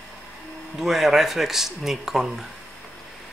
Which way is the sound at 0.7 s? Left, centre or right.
Centre.